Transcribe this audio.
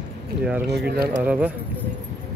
Yarmagül'den araba.